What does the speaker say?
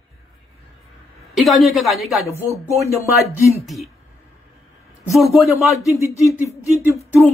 I ganha, i ka ganha? I ganha. Vergonha ma djinti. Vergonha ma djinti, djinti trumba.